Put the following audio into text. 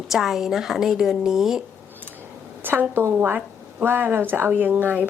ใจนะคะในเดือนนี้ ชั่งตวงวัดว่าเราจะเอายังไง